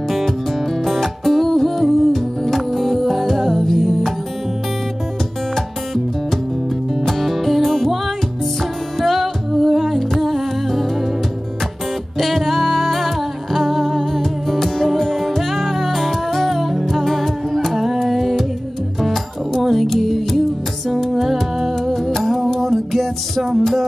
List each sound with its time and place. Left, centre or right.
0.8 s music: centre
1.9 s music: centre
7.1 s music: centre
9.0 s music: centre
12.2 s humming: centre
17.7 s music: centre
19.6 s music: centre